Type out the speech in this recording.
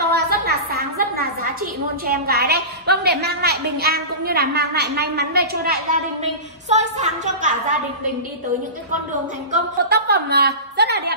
Rất là sáng, rất là giá trị luôn cho em gái đây. Vâng, để mang lại bình an cũng như là mang lại may mắn về cho đại gia đình mình, soi sáng cho cả gia đình mình đi tới những cái con đường thành công. Một tác phẩm rất là đẹp.